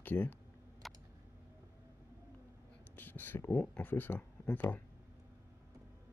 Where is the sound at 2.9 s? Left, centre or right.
Left.